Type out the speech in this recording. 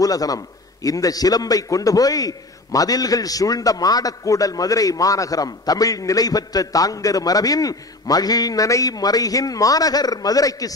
மூலதனம். இந்த சிலம்பை கொண்டு போய் மதில்கள் சூழ்ந்த மாடக்கூடல் மதுரை மாநகரம், தமிழ் நிலை பெற்ற தாங்கரு மரபின் மகிழ்நனை மறைகின் மாநகர் மதுரைக்கு.